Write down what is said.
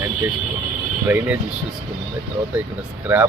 Sanitation, drainage issues కొన్ని ఉన్నాయి. తర్వాత ఇక్కడ స్క్రాప్.